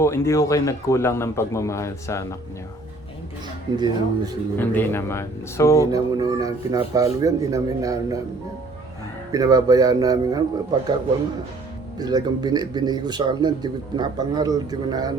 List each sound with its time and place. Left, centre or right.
0.0 s a man's voice: centre
3.8 s a man's voice: centre
4.5 s a man's voice: centre
5.9 s a man's voice: centre
9.3 s a man's voice: centre
11.9 s a man's voice: centre